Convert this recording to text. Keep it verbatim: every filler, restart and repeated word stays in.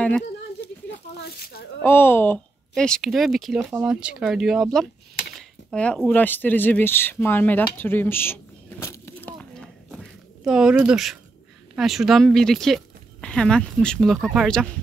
Önce bir kilo falan çıkar. Öyle. Oo, beş kilo bir kilo falan çıkar diyor ablam. Bayağı uğraştırıcı bir marmelat türüymüş. Doğrudur. Ben şuradan bir iki hemen muşmula koparacağım.